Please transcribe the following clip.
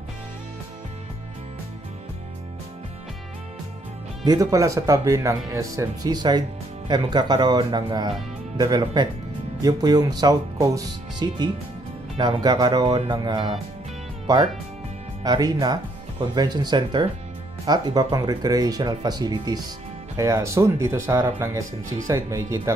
Dito pala sa tabi ng SM Seaside ay magkakaroon ng development. Yun po yung South Coast City na magkakaroon ng park, arena, convention center, at iba pang recreational facilities. Kaya soon dito sa harap ng SM Seaside makikita